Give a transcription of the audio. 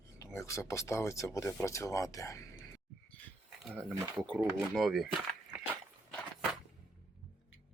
Думаю, як все поставиться, буде працювати. Гальма по кругу нові.